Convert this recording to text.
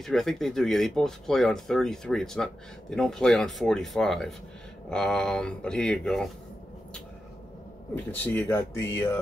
I think they do. Yeah, they both play on 33. It's not, they don't play on 45. But here you go. You can see you got the